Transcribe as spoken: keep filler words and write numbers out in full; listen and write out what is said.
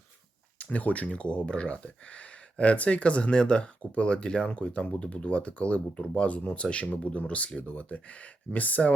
Не хочу нікого ображати. Е, Це якась гнида купила ділянку і там буде будувати колибу, турбазу. Ну, це ще ми будемо розслідувати. Місцева.